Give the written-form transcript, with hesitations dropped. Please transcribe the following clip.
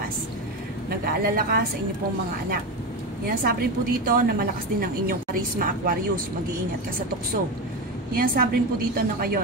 Nag-aalala ka sa inyo pong mga anak. Yan sabi rin po dito na malakas din ang inyong karisma, Aquarius. Mag-iingat ka sa tukso. Yan sabi rin po dito na kayo